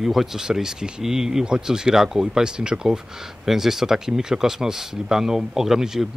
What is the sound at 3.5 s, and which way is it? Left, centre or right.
A man's voice, centre.